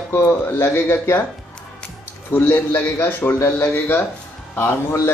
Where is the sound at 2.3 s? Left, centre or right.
Left.